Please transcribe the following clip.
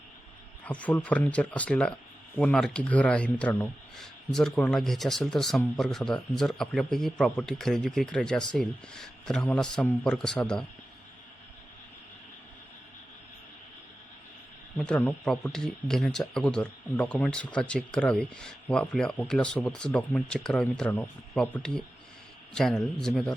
हा फुल फर्निचर असलेला व नारकी घर आहे. मित्रांनो, जर कोणाला घ्यायचे असेल तर संपर्क साधा. जर आपल्यापैकी प्रॉपर्टी खरेदी विक्री करायची असेल तर आम्हाला संपर्क साधा. मित्रांनो, प्रॉपर्टी घेण्याच्या अगोदर डॉक्युमेंट स्वतः चेक करावे व आपल्या वकिलासोबतच डॉक्युमेंट चेक करावे. मित्रांनो, प्रॉपर्टी चॅनल जिम्मेदार.